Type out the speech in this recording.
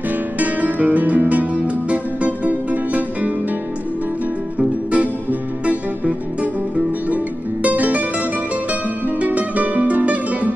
(no speech)